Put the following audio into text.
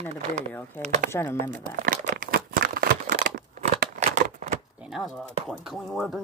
Of the video, okay? Try to remember that. Dang, that was a lot of clean weapon.